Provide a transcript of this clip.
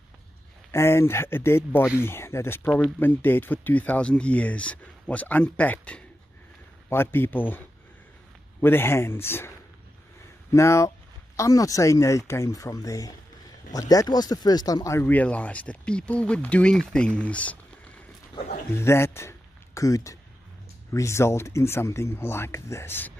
And a dead body that has probably been dead for 2,000 years was unpacked by people with their hands. Now, I'm not saying that it came from there, but that was the first time I realized that people were doing things that could result in something like this.